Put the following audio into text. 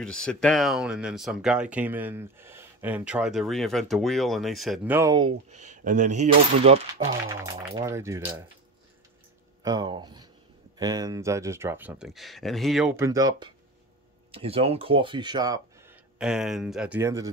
To sit down, and then some guy came in and tried to reinvent the wheel, and they said no. And then he opened up, oh, why'd I do that? Oh, and I just dropped something. And he opened up his own coffee shop, and at the end of the